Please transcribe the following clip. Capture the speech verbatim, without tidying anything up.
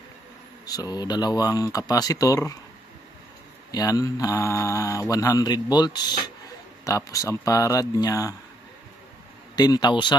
So dalawang capacitor. Yan, uh, one hundred volts. Tapos ang farad niya ten thousand.